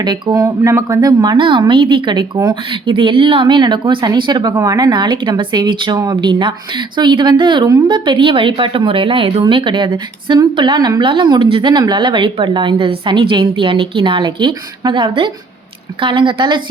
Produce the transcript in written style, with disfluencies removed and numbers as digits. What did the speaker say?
கிடைக்கும், நமக்கு வந்து மன அமைதி கிடைக்கும். இது எல்லாமே நடக்கும் சனீஸ்வர பகவானை நாளைக்கு நம்ம சேவிச்சோம் அப்படின்னா. ஸோ இது வந்து ரொம்ப பெரிய வழிபாட்டு முறையெல்லாம் எதுவுமே கிடையாது. சிம்பிளாக நம்மளால் முடிஞ்சதை நம்மளால் வழிபடலாம் இந்த சனி ஜெயந்தி அன்னைக்கு நாளைக்கு. அதாவது காலங்காத்தால.